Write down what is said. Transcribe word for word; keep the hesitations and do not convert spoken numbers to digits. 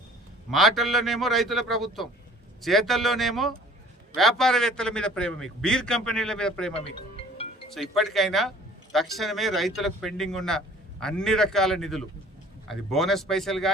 మాటల్లోనేమో రైతుల ప్రభుత్వం, చేతల్లోనేమో వ్యాపారవేత్తల మీద ప్రేమ మీకు, బీర్ కంపెనీల మీద ప్రేమ మీకు. సో ఇప్పటికైనా తక్షణమే రైతులకు పెండింగ్ ఉన్న అన్ని రకాల నిధులు, అది బోనస్ పైసలు.